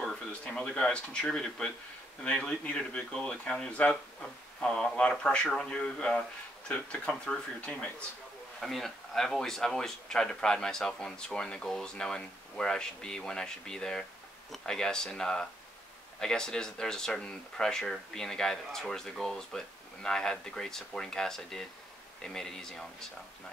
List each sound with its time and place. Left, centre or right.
0.0 s speech: centre